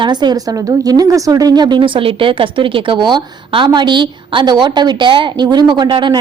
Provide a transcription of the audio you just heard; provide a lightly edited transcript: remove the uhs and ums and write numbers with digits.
தனசேகர் சொல்லுதும் என்னங்க சொல்றீங்க அப்படின்னு சொல்லிட்டு கஸ்தூரி கேட்கவும், ஆமாடி அந்த ஓட்டை விட்ட நீ உரிமை கொண்டாட.